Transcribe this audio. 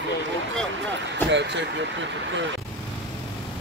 Woke up now. You gotta check your picture first.